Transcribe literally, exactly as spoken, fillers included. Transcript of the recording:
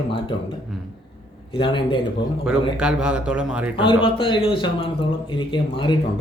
മാറ്റമുണ്ട്. ഉം. ഇതാണ് എൻ്റെ അനുഭവം. ഒരു മുക്കാൽ ഭാഗത്തോളം മാറിയിട്ടുണ്ട്. ആ ഒരു പത്ത് എഴുപത് ശതമാനത്തോളം എനിക്ക് മാറിയിട്ടുണ്ട്.